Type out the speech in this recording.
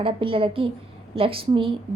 ఆడపిల్లలకి లక్ష్మి.